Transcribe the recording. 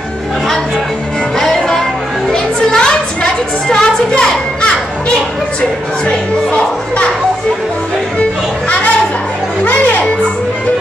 Under, over, into lines, ready to start again. And in, 2, 3, 4, back. And over. Brilliant.